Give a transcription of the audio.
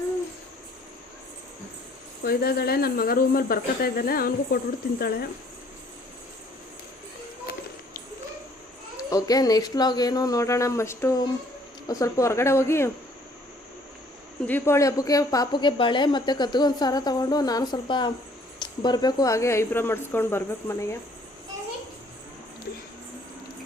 ಒಯ್ದಾಳೆ. ನನ್ನ ಮಗ ರೂಮಲ್ಲಿ ಬರ್ಕೊತಾ ಇದ್ದಾನೆ, ಅವನಿಗೂ ಕೊಟ್ಬಿಟ್ಟು ತಿಂತಾಳೆ. Okay, next vlog ಏನು ನೋಡೋಣ. ಮಸ್ಟು ಸ್ವಲ್ಪ ಹೊರಗಡೆ ಹೋಗಿ ದೀಪಾವಳಿ ಹಬ್ಬಕ್ಕೆ ಪಾಪುಗೆ ಬಳೆ ಮತ್ತು ಕತ್ತಿಗೊಂದು ಸರ ತೊಗೊಂಡು ನಾನು ಸ್ವಲ್ಪ ಬರಬೇಕು. ಹಾಗೆ ಐಬ್ರೋ ಮಾಡಿಸ್ಕೊಂಡು ಬರಬೇಕು ಮನೆಗೆ.